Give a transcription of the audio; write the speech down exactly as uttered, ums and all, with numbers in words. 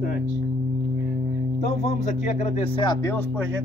Então vamos aqui agradecer a Deus por a gente.